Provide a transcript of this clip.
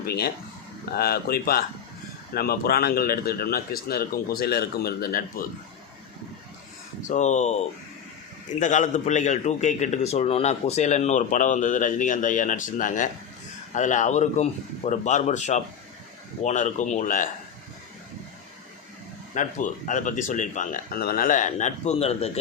இருப்பீங்க. குறிப்பாக நம்ம புராணங்கள் எடுத்துக்கிட்டோம்னா கிருஷ்ணருக்கும் குசேலருக்கும் இருந்த நட்பு. ஸோ இந்த காலத்து பிள்ளைகள் 2K கிட்டுக்கு சொல்லணுன்னா குசேலன்னு ஒரு படம் வந்தது, ரஜினிகாந்த் ஐயா நடிச்சிருந்தாங்க. அதில் அவருக்கும் ஒரு பார்பர் ஷாப் ஓனருக்கும் உள்ள நட்பு, அதை பற்றி சொல்லியிருப்பாங்க. அதனால் நட்புங்கிறதுக்கு.